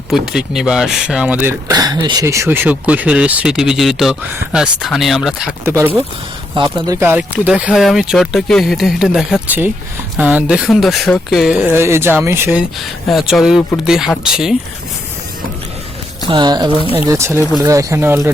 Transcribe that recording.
পৈতৃক নিবাস, আমাদের সেই শৈশব কৈশোরের স্মৃতি বিজড়িত স্থানে আমরা থাকতে পারবো। আপনাদেরকে আরেকটু দেখায়, আমি চরটাকে হেঁটে হেঁটে দেখাচ্ছি। দেখুন দর্শক, এই যে আমি সেই চরের উপর দিয়ে হাঁটছি এবং এই যে ছেলেপুলেরা এখানে অলরেডি।